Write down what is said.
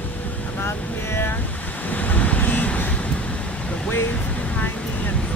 I'm out here on the beach, the waves behind me and the